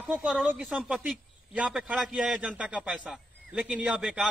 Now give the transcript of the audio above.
लाखों करोड़ों की संपत्ति यहाँ पे खड़ा किया है जनता का पैसा, लेकिन यह बेकार।